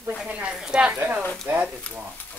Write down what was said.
Within our code. That is wrong.